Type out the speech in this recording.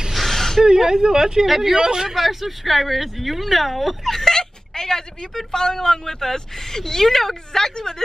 You guys are watching. If you're one of our subscribers, you know. Hey guys, if you've been following along with us, you know exactly what this